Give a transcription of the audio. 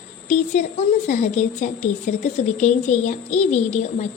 Teacher ഒന്ന് സഹകരിച്ചാൽ ടീച്ചർക്ക് സുഖിക്കുകയും ചെയ്യാം. ഈ വീഡിയോ.